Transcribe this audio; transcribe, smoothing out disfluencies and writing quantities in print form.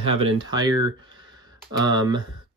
Have an entire